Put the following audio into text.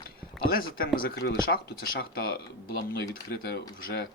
Але зате ми закрили шахту. Ця шахта була мною відкрита вже.